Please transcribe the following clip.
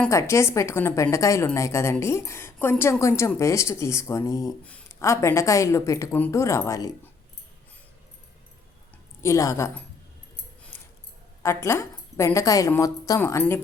Cut చేసి పెట్టుకున్న బెండకాయలు ఉన్నాయి కదండి, కొంచెం కొంచెం పేస్ట్ తీసుకొని ఆ బెండకాయల్లో పెట్టుకుంటూ రావాలి ఇలాగా. అట్లా బెండకాయలు మొత్తం అన్ని.